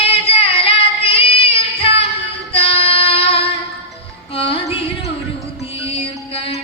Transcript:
ജലതീർത്ഥം താൻ അതിലൊരു നീർക്കണ.